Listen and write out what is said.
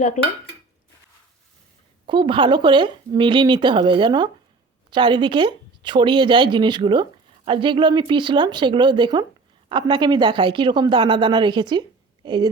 রাখলাম। খুব ভালো করে মিলিয়ে নিতে হবে যেন চারিদিকে ছড়িয়ে যায় জিনিসগুলো। আর যেগুলো আমি পিষলাম সেগুলো দেখুন, আপনাকে আমি দেখাই কীরকম দানা দানা রেখেছি। এই যে।